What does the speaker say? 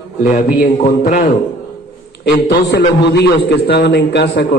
Le había encontrado. Entonces los judíos que estaban en casa con